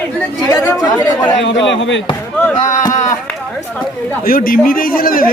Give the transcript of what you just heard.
ঠিক আছে, হবে হবে। ওই ডিম নিতেই ছিল।